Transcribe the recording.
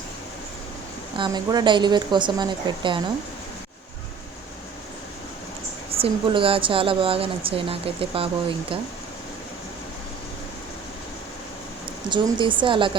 ఆమె కూడా daily wear కోసమని పెట్టాను. సింపుల్గా చాలా బాగా నచ్చాయి నాకైతే పాప. ఇంకా జూమ్ తీస్తే అలా.